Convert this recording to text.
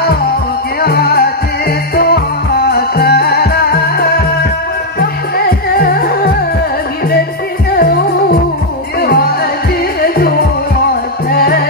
قراءة. وافتح لنا بفتح قراءة.